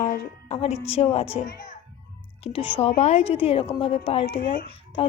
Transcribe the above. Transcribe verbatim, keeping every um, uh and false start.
আর আমার ইচ্ছেও আছে, কিন্তু সবাই যদি এরকমভাবে পাল্টে যায় তাহলে।